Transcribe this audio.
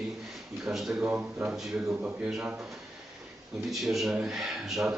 I każdego prawdziwego papieża. No wiecie, że żaden